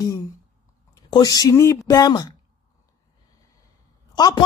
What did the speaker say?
Kɔhwini bɛrima. Ɔpɔ.